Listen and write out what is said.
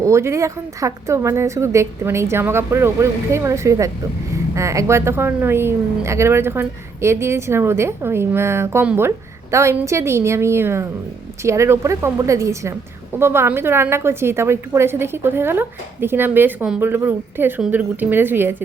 ও যদি এখন থাকতো মানে শুধু দেখতে, মানে এই জামা কাপড়ের ওপরে উঠেই মানে শুয়ে থাকতো। একবার তখন ওই আগেরবারে যখন এ দিয়েছিলাম রোদে ওই কম্বল, তাও নিচে দিইনি আমি, চেয়ারের ওপরে কম্বলটা দিয়েছিলাম। ও বাবা, আমি তো রান্না করছি, তারপর একটু পরে এসে দেখি কোথায় গেল, দেখি না বেশ কম্বলের ওপর উঠে সুন্দর গুটি মেরে শুয়ে আছে।